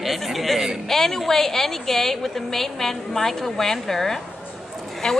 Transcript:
Anyway, Any Gay with the main man Michael Wandler. And